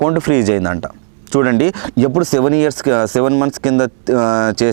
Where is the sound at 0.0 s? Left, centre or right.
Centre.